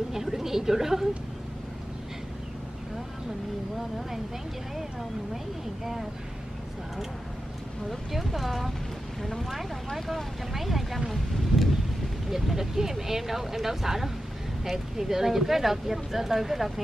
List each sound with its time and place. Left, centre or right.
0.1 s speech: centre
8.1 s speech: centre